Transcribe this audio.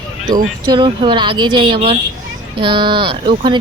তো চলো এবার আগে যাই আবার। ওখানে।